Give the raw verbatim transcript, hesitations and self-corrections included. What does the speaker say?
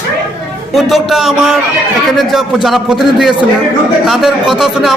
উদ্যোগটা আমার এখানে যা- যারা প্রতিনিধি এসেছিলেন, তাদের কথা শুনে।